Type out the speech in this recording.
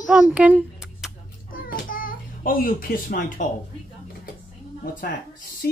Pumpkin. Oh, you kissed my toe. What's that?